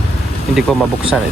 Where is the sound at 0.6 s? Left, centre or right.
Centre.